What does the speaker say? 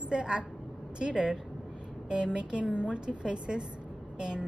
The Actirer, making multi-faces and